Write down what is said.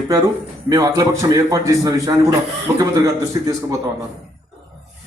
చెప్పారు. మేము అఖిలపక్షం ఏర్పాటు చేసిన విషయాన్ని కూడా ముఖ్యమంత్రి గారి దృష్టికి తీసుకుపోతా ఉన్నారు.